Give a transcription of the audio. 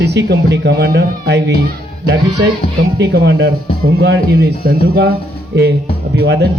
CC company commander Ivy Dabhi સાહેબ, company commander home guard unit Dhandhuka એ અભિવાદન.